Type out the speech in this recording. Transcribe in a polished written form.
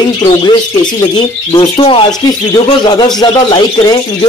Progress कैसी लगी। दोस्तों आज की इस वीडियो को ज्यादा से ज्यादा लाइक करें। वीडियो।